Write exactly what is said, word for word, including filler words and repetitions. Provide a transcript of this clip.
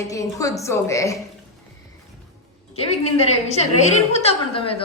लेकिन खुद सो गए. કેવી નીંદર આવી, વિશાલ? રહી રહીને સૂતા પણ તમે તો.